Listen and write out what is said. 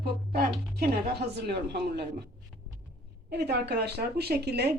Ben kenara hazırlıyorum hamurlarımı. Evet arkadaşlar, bu şekilde.